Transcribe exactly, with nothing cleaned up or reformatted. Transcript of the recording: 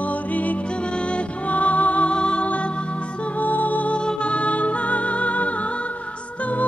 K tvé chvále svolala.